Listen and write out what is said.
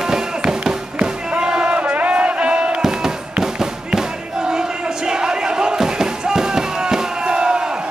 ありがとうございました。